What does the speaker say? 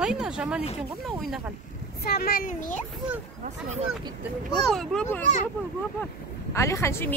Мына жаман екен ғой мына ойнаған. Жаман емес. Басым айналып кетті. Баба, баба, баба, баба. Әлихан ше.